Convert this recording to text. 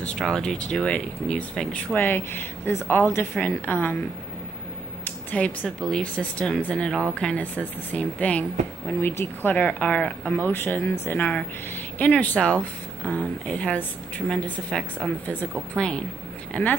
Astrology to do it. You can use Feng Shui. There's all different types of belief systems, and it all kind of says the same thing. When we declutter our emotions and our inner self, it has tremendous effects on the physical plane. And that's